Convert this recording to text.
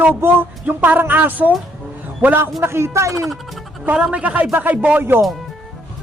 Lobo, yung parang aso. Wala akong nakita eh. Parang may kakaiba kay Boyong.